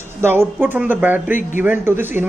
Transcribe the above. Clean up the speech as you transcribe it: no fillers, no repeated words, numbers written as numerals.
The output from the battery given to this inverter.